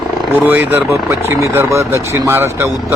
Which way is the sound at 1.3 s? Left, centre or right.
Right.